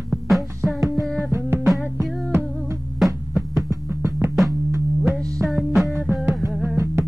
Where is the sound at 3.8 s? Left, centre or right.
Right.